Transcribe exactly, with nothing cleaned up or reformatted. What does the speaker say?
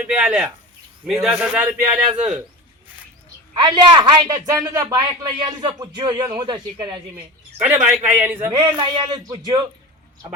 રૂપિયા આલ્યા. મેં દસ હજાર રૂપિયા આલ્યા છે. અલ્યા હાઈ હજાર નું તો બાઈક લઈ આલ્યું છે, પૂછ્યો યન હું દશી કર્યા છે મેં. કને બાઈક લાવી આલી છે? મેં લઈ આલ્યું છે, પૂછ્યો.